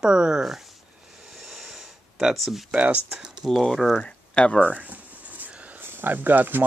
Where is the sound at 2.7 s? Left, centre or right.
Right.